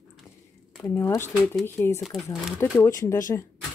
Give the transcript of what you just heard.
Поняла, что это их я и заказала. Вот эти очень даже